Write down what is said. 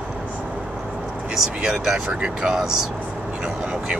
I guess if you got to die for a good cause, you know, I'm okay.